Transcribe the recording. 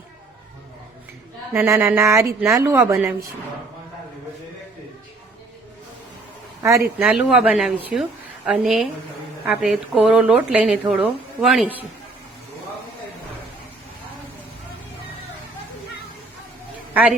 નાના નાના આ રીતના લુવા બનાવીશું. આ રીતના લુવા બનાવીશું અને આપણે કોરો લોટ લઈને થોડો વણીશું. આ.